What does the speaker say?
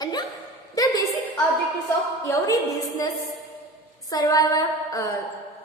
And the basic objectives of every business survival.